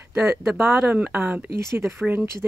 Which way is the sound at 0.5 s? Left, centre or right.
Right.